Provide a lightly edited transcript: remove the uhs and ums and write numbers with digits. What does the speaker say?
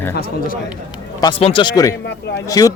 5.50 করে। শিওর।